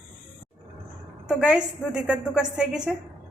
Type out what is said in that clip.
તો ગાઈસ, દૂધી કદ્દુકસ થઈ ગઈ છે.